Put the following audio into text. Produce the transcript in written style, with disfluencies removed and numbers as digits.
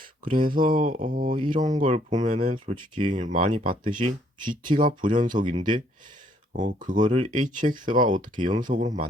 그래서 이런 걸 보면은 솔직히 많이 봤듯이 GT가 불연속인데 그거를 HX가 어떻게 연속으로